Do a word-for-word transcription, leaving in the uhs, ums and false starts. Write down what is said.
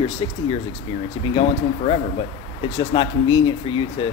Or sixty years experience. You've been going to them forever, but it's just not convenient for you to.